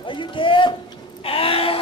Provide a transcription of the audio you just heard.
Are you dead?